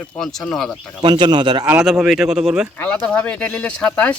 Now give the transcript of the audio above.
55,000 টাকা। 55,000। আলাদাভাবে এটা কত পড়বে? আলাদাভাবে এটা নিলে 27।